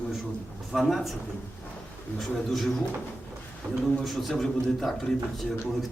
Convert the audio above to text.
Що 12-й, якщо я доживу, я думаю, що це вже буде так, прийдуть колективи.